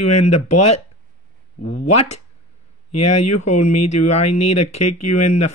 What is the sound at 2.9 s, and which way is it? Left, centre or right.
Speech, left.